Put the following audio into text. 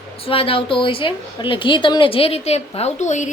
સ્વાદ આવતો હોય છે. એટલે ઘી તમને જે રીતે ભાવતું હોય એ.